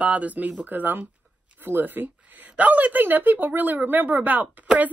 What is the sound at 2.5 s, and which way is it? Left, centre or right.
A woman's voice, right.